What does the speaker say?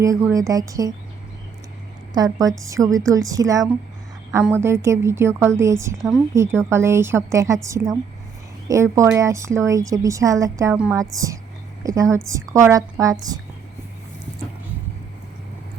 ঘুরে দেখে। তারপর ছবি তুলছিলাম, আমাদেরকে ভিডিও কল দিয়েছিলাম, ভিডিও কলে এইসব দেখাচ্ছিলাম। এরপরে আসলো এই যে বিশাল একটা মাছ, এটা হচ্ছে করাত মাছ।